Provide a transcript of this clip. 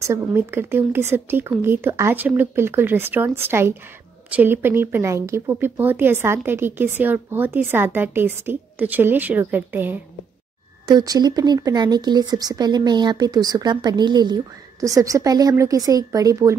सब उम्मीद करती हूँ कि सब ठीक होंगे। तो आज हम लोग बिल्कुल restaurant style chilli paneer बनाएंगे, वो भी बहुत ही आसान तरीके से और बहुत ही ज़्यादा टेस्टी। तो चलिए शुरू करते हैं। तो चिली पनीर बनाने के लिए सबसे पहले मैं यहाँ पे 200 ग्राम पनीर ले ली हूँ। तो सबसे पहले हम लोग इसे एक बड़े बोल